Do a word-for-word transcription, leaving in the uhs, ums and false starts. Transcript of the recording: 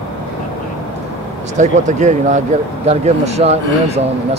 Just take what they get. You know, I get got to give them a shot in the end zone, and that's.